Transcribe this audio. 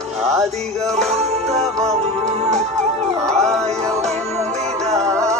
അധികമുത്തമം ആയ.